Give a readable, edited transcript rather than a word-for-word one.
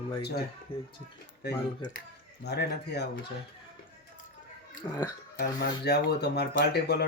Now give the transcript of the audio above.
મારે નથી આવવું છે. કાલ મારે જવું તો મારે પાર્ટી.